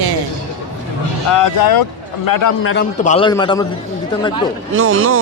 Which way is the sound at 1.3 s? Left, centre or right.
Left.